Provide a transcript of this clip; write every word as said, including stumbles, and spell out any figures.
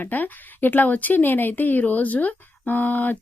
ఇట్లా వచ్చి నేనైతే ఈరోజు.